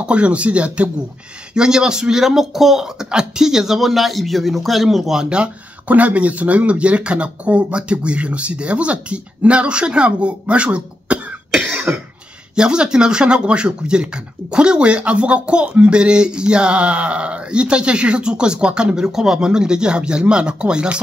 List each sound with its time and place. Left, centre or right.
0.0 s speech: right
1.5 s speech: centre
5.9 s speech: right
11.9 s cough: right
12.5 s speech: centre